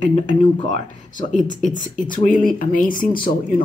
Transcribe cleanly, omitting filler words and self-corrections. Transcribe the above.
a new car. So it's really amazing. So,